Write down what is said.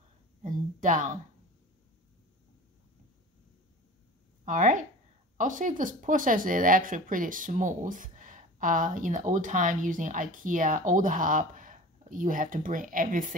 And down. All right, I'll say this process is actually pretty smooth. In the old time using IKEA OldHub, you have to bring everything.